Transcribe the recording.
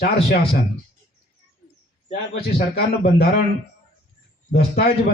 ચાર શાસન. ત્યાર પછી સરકારનું બંધારણ દસ્તાવેજ.